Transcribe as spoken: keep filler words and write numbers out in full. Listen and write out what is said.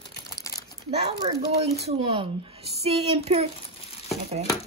Now we're going to um see Imper. Okay.